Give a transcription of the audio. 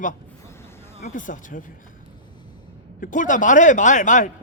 봐. 이렇게 싸, 저 옆에. 콜다 말해, 말.